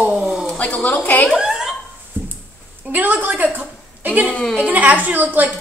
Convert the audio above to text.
Like a little cake. It's gonna look like a. It can actually look like.